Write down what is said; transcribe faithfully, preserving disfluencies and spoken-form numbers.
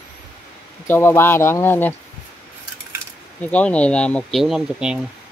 Cho ba ba đồ ăn đó anh em. Cái gói này là một triệu năm mươi ngàn.